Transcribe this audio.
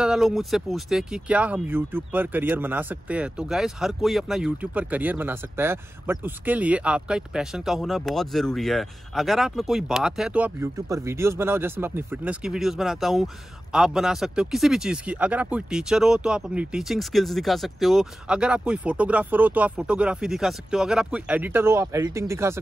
ज़्यादा लोग मुझसे पूछते हैं कि क्या हम YouTube पर करियर बना सकते हैं। तो गाइस, हर कोई अपना YouTube पर करियर बना सकता है, बट उसके लिए आपका एक पैशन का होना बहुत ज़रूरी है। अगर आप में कोई बात है तो आप YouTube पर वीडियोस बनाओ, जैसे मैं अपनी फिटनेस की वीडियोस बनाता हूँ, आप बना सकते हो किसी भी चीज़ की। अगर आप कोई टीचर हो तो आप अपनी टीचिंग स्किल्स दिखा सकते हो, अगर आप कोई फोटोग्राफर हो तो आप फोटोग्राफी दिखा सकते हो, अगर आप कोई एडिटर हो आप एडिटिंग दिखा सकते हो।